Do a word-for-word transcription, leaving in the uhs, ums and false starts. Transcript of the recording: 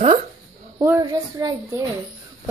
Huh? We're just right there.